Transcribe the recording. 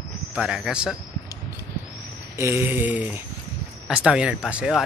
Para casa. Ha estado bien el paseo.